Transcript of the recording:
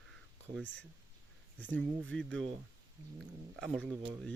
Колись зніму відео, а можливо.